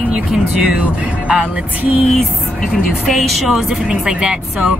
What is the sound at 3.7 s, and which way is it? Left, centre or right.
Speech, centre.